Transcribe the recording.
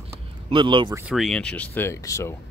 A little over 3 inches thick, so.